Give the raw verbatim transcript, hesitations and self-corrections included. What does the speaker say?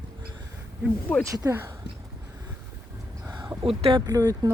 І бачите, утеплюють.